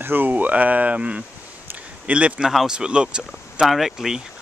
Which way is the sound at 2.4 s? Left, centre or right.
Centre.